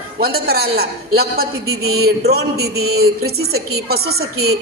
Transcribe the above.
ಒಂದೇ ಥರ ಅಲ್ಲ. ಲಖಪತಿ ದೀದಿ, ಡ್ರೋನ್ ದೀದಿ, ಕೃಷಿ ಸಖಿ, ಪಶು ಸಖಿ.